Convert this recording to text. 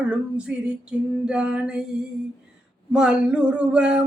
சிரிக்கின்றானை மல்லுருவ.